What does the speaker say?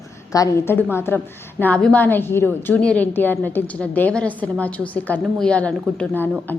కానీ ఇతడు మాత్రం నా అభిమాన హీరో జూనియర్ ఎన్టీఆర్ నటించిన దేవర సినిమా చూసి కన్ను మూయాలనుకుంటున్నాను.